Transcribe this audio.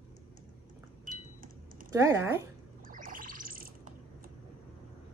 Did I die?